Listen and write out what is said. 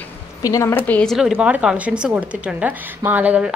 പിന്നെ നമ്മുടെ പേജിൽ ഒരുപാട് കളക്ഷൻസ് കൊടുത്തിട്ടുണ്ട്. മാലകൾ.